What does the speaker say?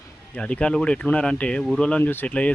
ఈ అధికారులు కూడా ఎట్లున్నారంటే ఊరోళ్ళని చూసి ఎట్లా.